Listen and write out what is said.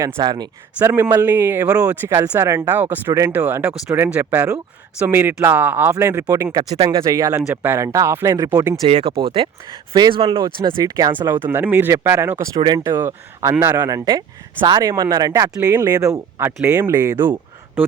సార్ని, సార్ మిమ్మల్ని ఎవరో వచ్చి కలిసారంట, ఒక స్టూడెంట్, అంటే ఒక స్టూడెంట్ చెప్పారు. సో మీరు ఇట్లా ఆఫ్లైన్ రిపోర్టింగ్ ఖచ్చితంగా చేయాలని చెప్పారంట. ఆఫ్లైన్ రిపోర్టింగ్ చేయకపోతే ఫేజ్ 1లో వచ్చిన సీట్ క్యాన్సిల్ అవుతుందని మీరు చెప్పారని ఒక స్టూడెంట్ అన్నారు అని అంటే, సార్ ఏమన్నారంటే అట్లేం లేదు, అట్లేం లేదు.